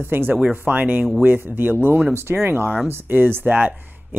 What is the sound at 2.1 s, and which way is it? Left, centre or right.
Speech, right.